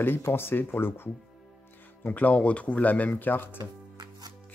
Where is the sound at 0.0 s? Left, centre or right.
Left.